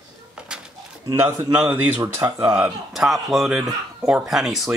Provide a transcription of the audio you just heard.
None of these were top-loaded or penny sleeve.